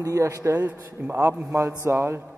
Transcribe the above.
Die er stellt im Abendmahlsaal.